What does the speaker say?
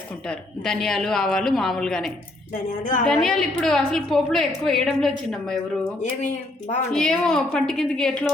వేసుకుంటారు. ధనియాలు ఆవాలు మామూలుగానే. ధనియాలు. ధనియాలు ఇప్పుడు అసలు పోపులో ఎక్కువ వేయడంలో చిన్నమ్మ ఎవరు. ఏమి బాగుంటుంది. ఏమో పంటి కిందకి ఎట్లా.